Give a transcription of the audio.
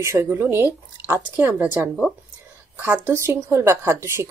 বিষয়গুলো নিয়ে আজকে আমরা জানব খাদ্য শৃঙ্খল বা খাদ্য।